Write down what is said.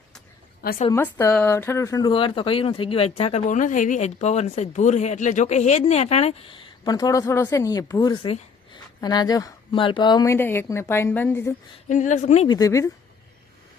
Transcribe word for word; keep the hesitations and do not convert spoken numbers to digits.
અસલ મસ્ત ઠંડુ ઠંડુ હવાર તો કયું થઈ ગયું. આજ ઝાકર બહુ નથી આવી, આજ પવન છે, ભૂર છે, એટલે જો કે હે જ નહીં અટાણે, પણ થોડો થોડો છે ને એ ભૂર છે. અને આ જો માલ પાવા માંડ્યા, એકને પાઈને બાંધી દીધું. એને લગભગ નહીં પીધું પીધું.